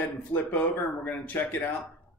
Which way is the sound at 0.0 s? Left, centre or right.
Left.